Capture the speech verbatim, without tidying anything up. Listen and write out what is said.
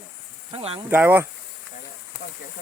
ข้างหลัง ได้ปะ